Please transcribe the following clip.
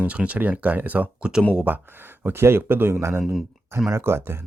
정신 차리니까 해서 9.5 오버. 기아 역배도 나는 좀 할만할 것 같아.